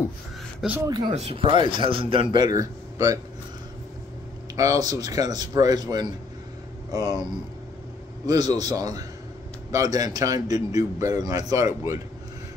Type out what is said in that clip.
This one kind of surprised hasn't done better, but I also was kind of surprised when Lizzo's song, About Damn Time, didn't do better than I thought it would.